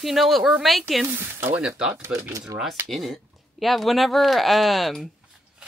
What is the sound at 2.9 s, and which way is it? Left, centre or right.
Speech, centre.